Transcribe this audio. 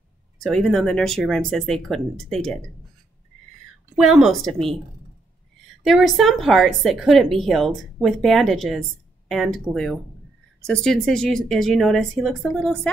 So even though the nursery rhyme says they couldn't, they did. Well, most of me. There were some parts that couldn't be healed with bandages and glue. So students, as you notice, he looks a little sad.